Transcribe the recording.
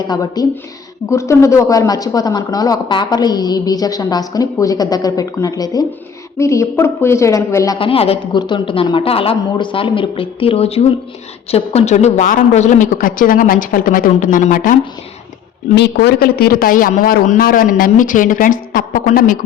కాబట్టి గుర్తుండదు. ఒకవేళ మర్చిపోతాం అనుకున్న వాళ్ళు ఒక పేపర్లో ఈ బీజాక్షరం రాసుకుని పూజ దగ్గర పెట్టుకున్నట్లయితే మీరు ఎప్పుడు పూజ చేయడానికి వెళ్ళినా కానీ అదైతే గుర్తుంటుంది అనమాట. అలా 3 సార్లు మీరు ప్రతిరోజు చెప్పుకొని చూడండి. వారం రోజుల్లో మీకు ఖచ్చితంగా మంచి ఫలితం అయితే ఉంటుందన్నమాట. మీ కోరికలు తీరుతాయి, అమ్మవారు ఉన్నారు అని నమ్మి చేయండి ఫ్రెండ్స్. తప్పకుండా మీకు.